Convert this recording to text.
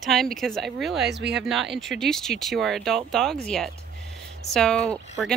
Time because I realize we have not introduced you to our adult dogs yet. So we're going